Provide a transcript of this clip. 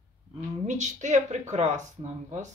Мечты о прекрасном.